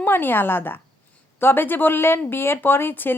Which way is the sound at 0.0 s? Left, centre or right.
Left.